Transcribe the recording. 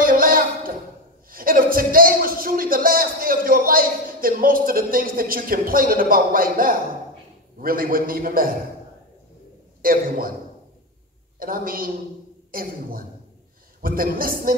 And laughter. And if today was truly the last day of your life, then most of the things that you're complaining about right now really wouldn't even matter. Everyone, and I mean everyone, within listening